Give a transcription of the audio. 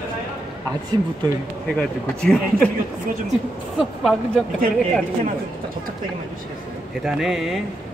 아침부터 해가지고 지금 이거 좀 수업 방금 전까지 해가지고 밑에만 좀 접착되게만 해주시겠어요? 대단해.